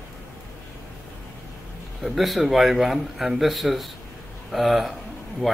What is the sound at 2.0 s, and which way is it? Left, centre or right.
Speech, centre.